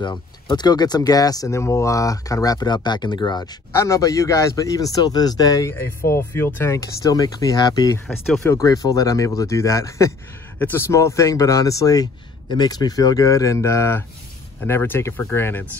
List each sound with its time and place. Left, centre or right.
0.0 s speech: left
3.7 s speech: left
4.9 s speech: left
5.7 s speech: left
12.4 s speech: left